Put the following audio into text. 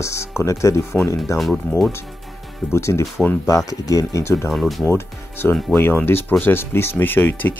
Connected the phone in download mode, rebooting the phone back again into download mode. So when you're on this process, please make sure you take